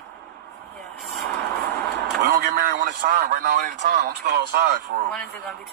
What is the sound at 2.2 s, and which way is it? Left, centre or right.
A man's voice, right.